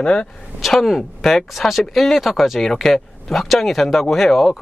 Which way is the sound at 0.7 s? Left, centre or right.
Centre.